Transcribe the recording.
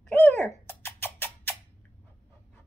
Get over here.